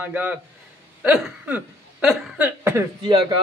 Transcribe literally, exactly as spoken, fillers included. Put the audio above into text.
Siaka.